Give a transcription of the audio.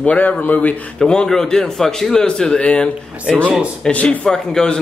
Whatever movie, the one girl didn't fuck, she lives to the end, That's the rules. And she fucking goes.